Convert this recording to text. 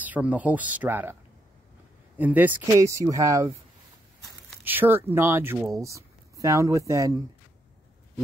From the host strata. In this case, you have chert nodules found within.